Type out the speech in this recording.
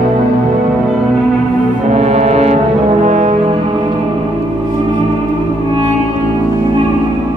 (no speech)